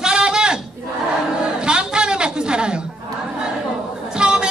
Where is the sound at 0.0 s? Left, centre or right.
Centre.